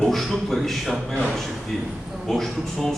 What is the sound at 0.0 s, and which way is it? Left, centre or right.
Speech, centre.